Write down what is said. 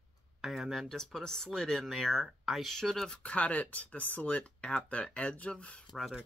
And then just put a slit in there. I should have cut it, the slit at the edge of, rather.